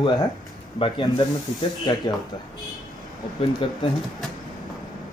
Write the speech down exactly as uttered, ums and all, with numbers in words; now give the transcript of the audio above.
हुआ है, बाकी अंदर में फीचर्स क्या क्या होता है ओपन करते हैं।